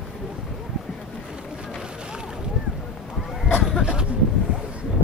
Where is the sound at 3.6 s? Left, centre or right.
Centre.